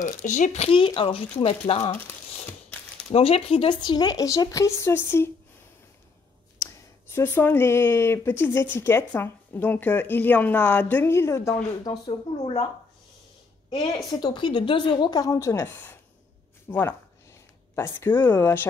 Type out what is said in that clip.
J'ai pris, alors je vais tout mettre là, hein. Donc j'ai pris deux stylets et j'ai pris ceci. Ce sont les petites étiquettes. Donc il y en a 2000 dans ce rouleau-là. Et c'est au prix de 2,49 €. Voilà. Parce que à chaque